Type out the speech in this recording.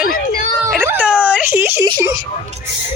এটা তোর।